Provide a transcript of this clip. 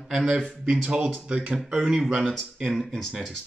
And they've been told they can only run it in Internet Explorer.